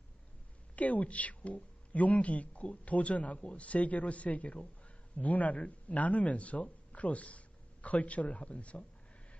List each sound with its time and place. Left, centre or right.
0.8 s a woman's voice: left